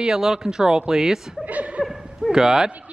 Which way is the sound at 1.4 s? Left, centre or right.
Right.